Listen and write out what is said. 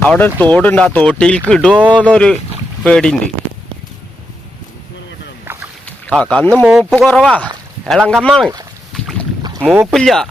അവിടെ ഒരു തോടുണ്ട്, ആ തോട്ടിലേക്ക് ഇടുവോന്നൊരു പേടിയുണ്ട്. ആ കന്ന് മൂപ്പ് കുറവാ, ഇളം കന്നാണ്, മൂപ്പില്ല.